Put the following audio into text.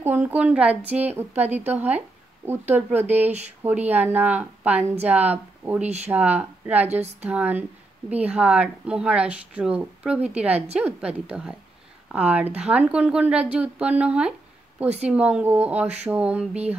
কোন কোন রাজ্যে উৎপাদিত হয়? উত্তরপ্রদেশ, হরিয়ানা, পাঞ্জাব, ওড়িশা, রাজস্থান, বিহার, মহারাষ্ট্র প্রভৃতি রাজ্যে উৎপাদিত হয়। আর ধান কোন কোন রাজ্যে উৎপন্ন হয়? পশ্চিমবঙ্গ, অসম, বিহার।